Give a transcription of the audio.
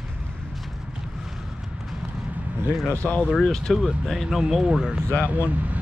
And here, that's all there is to it. There ain't no more. There's that one.